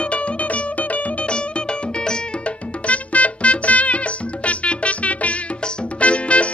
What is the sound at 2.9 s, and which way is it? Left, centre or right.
Music, left.